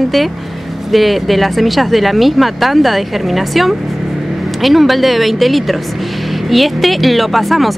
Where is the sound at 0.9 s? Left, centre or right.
Centre.